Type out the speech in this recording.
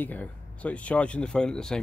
You go. So it's charging the phone at the same